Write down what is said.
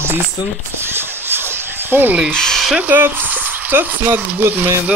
Decent. Holy shit, that's not good, man.